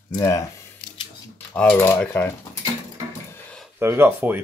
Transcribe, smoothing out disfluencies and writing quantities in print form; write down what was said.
Yeah. Oh, right, okay. So we've got 40.